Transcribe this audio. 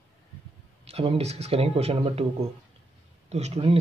अब हम डिस्कस करेंगे क्वेश्चन नंबर 2 को। तो स्टूडेंट,